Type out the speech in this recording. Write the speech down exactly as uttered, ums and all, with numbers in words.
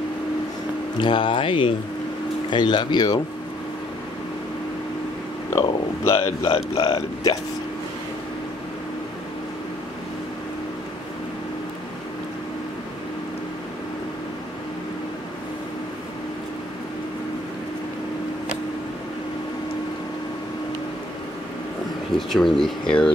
Hi. I love you. Oh, blood, blood, blood, and death. He's chewing the hairs.